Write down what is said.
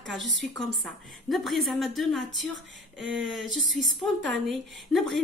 Je suis comme ça، نبغي زعما de nature je suis spontanée، نبغي.